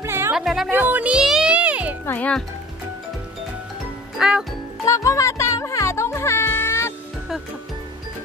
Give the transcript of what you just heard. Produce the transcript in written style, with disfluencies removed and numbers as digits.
แล้ว รับแล้วรับแล้ว อยู่นี่ ไหนอะ อ้าวเราก็มาตามหาตรงหาด